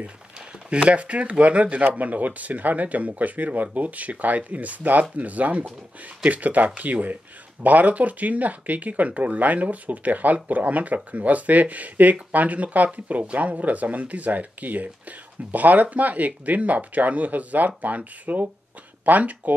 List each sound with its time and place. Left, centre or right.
0.7 s speech: right